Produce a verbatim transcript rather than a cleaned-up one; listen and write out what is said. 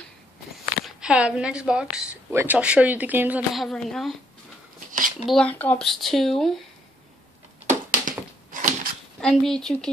Have an Xbox, which I'll show you the games that I have right now. Black Ops two, N B A two K.